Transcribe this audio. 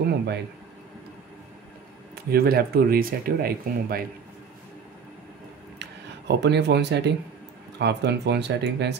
Mobile. You will have to reset your iQOO mobile. Open your phone setting. After on phone setting, friends,